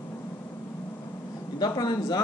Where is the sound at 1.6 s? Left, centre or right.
Left.